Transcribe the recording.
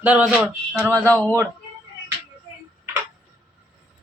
दरवाजा ओढ, दरवाजा ओढ.